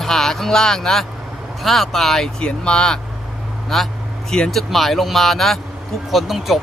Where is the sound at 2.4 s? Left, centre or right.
Centre.